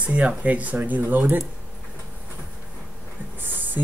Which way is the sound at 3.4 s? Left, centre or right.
Right.